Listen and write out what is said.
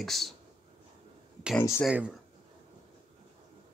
Can't save her.